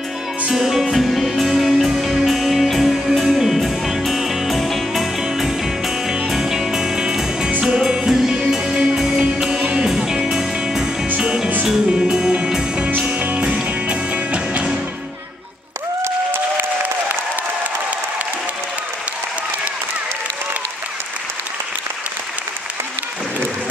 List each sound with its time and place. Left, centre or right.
0.5 s music: centre
6.0 s music: centre
12.4 s music: centre
12.9 s music: right